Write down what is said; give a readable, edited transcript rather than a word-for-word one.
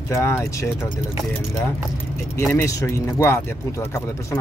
Eccetera dell'azienda, e viene messo in guardia appunto dal capo del personale.